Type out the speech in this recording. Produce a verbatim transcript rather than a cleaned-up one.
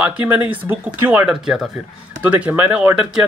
बाकी मैंने इस बुक को क्यों ऑर्डर किया था फिर, तो देखिए मैंने ऑर्डर किया।